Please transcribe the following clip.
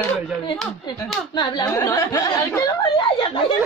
Ma bla no.